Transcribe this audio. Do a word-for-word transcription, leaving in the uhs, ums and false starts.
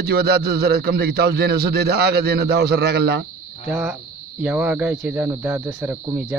چې دا سره کوم ځای کې تاسو ځای نه څه دی، د هغه ځای نه دا ورسره راغله. دا یوه هګۍ چې ده نو دا د سره کومې.